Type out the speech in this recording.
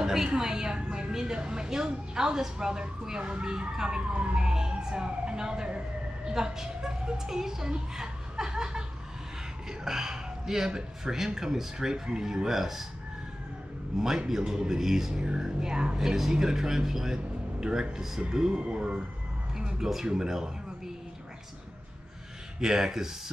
Week my eldest brother Kuya will be coming home May, so another documentation. Yeah, but for him coming straight from the U.S. might be a little bit easier. Yeah. And is he going to try and fly direct to Cebu or go through Manila? It will be direct Cebu. Yeah, because